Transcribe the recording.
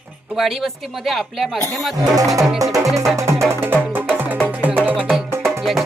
वाडी वस्तीमध्ये आपल्या माध्यमातून, आदरणीय तटकरे साहेबांच्या माध्यमातून विकास कामांची गंगा वाहील याची.